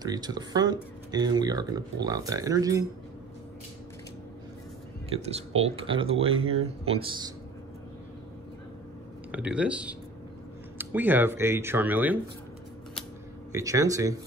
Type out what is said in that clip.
Three to the front, and we are going to pull out that energy. Get this bulk out of the way here. Once I do this, we have a Charmeleon, a Chansey.